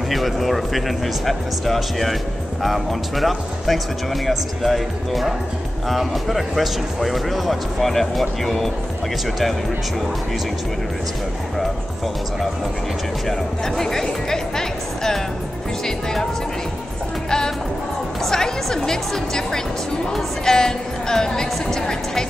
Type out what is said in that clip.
I'm here with Laura Fitton, who's at Pistachio on Twitter. Thanks for joining us today, Laura. I've got a question for you. I'd really like to find out what your, I guess, your daily ritual using Twitter is for followers on our blog and YouTube channel. Okay, great, thanks. Appreciate the opportunity. So I use a mix of different tools and a mix of different types.